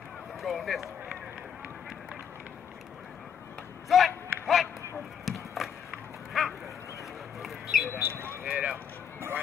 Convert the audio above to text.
Controlling this. Set, hut. Head out. Head out. Right.